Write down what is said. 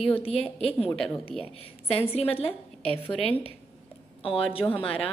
होती है, एक मोटर होती है। सेंसरी मतलब एफरेंट, और जो हमारा